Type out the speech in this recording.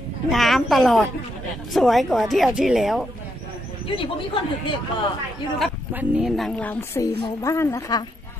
งามตลอด สวยกว่าเที่ยวที่แล้ว อยู่นี่บ่มีคนถืกเลขบ่ วันนี้นางรำสี่หมู่บ้านนะคะ